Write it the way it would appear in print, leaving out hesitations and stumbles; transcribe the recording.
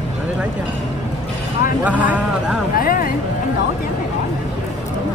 Để lấy cho. Wow, đã không? Để em đổ chén này bỏ.